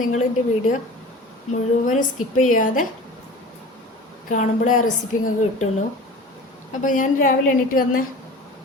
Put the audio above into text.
നിങ്ങളെന്റെ video മുഴുവനും skip ചെയ്യാതെ കാണുമ്പോഴേ ആ റെസിപ്പി നിങ്ങൾക്ക് കിട്ടുള്ളൂ. അപ്പോൾ ഞാൻ രാവിലെ എണീറ്റ് വന്ന്.